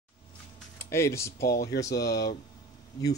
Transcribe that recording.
Hey, this is Paul. Here's a